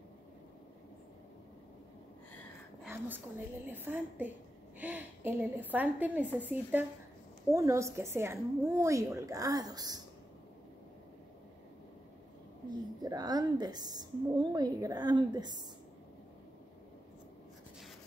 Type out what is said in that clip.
Veamos con el elefante. El elefante necesita unos que sean muy holgados y grandes, muy grandes.